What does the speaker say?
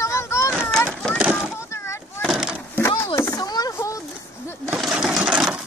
Someone go on the red board and I'll hold the red board. No, someone hold this.